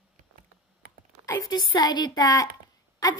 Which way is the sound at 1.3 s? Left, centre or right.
Left.